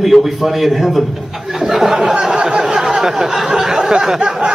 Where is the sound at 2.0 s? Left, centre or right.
Centre.